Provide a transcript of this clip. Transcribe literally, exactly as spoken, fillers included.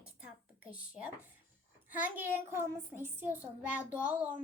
İki tatlı kaşığı. Hangi renk olmasını istiyorsanız veya doğal olmasını